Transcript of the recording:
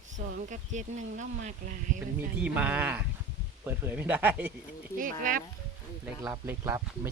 2กับ71เรามากหลาย เป็นมีที่มา เปิดเผยไม่ได้ เลขลับ เลขลับเลขลับไม่